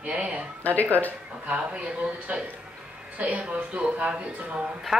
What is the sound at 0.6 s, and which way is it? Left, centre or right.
Speech, left.